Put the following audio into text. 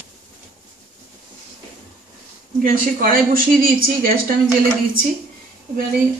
গ্যাসে কড়াই বসিয়ে দিয়েছি, গ্যাসটা আমি জেলে দিয়েছি। এবারে